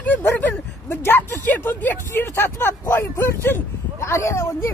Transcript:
Бір күн жарты секунд екі сиыр сатып алып қой, көрсін. Не.